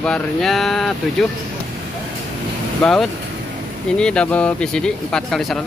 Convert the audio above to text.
Lebarnya 7. Baut ini double PCD 4x100.